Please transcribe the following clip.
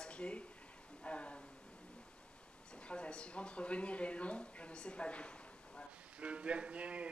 Clé. Cette phrase est la suivante: revenir est long, je ne sais pas d'où. Voilà. Le dernier.